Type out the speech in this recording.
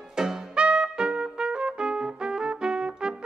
(no speech)